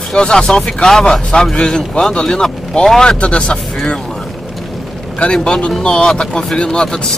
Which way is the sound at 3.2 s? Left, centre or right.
Left.